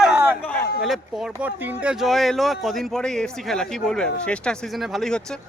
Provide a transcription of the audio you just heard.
তাহলে পরপর তিনটে জয় এলো, কদিন পরে এফসি খেলা, কি বলবে? শেষটা সিজনে ভালোই হচ্ছে।